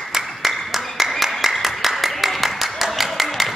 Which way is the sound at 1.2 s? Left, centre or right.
Centre.